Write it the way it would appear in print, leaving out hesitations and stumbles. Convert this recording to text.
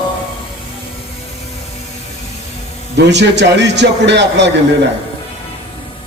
240च्या पुढे आकडा गेलेला आहे.